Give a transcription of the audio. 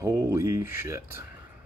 Holy shit.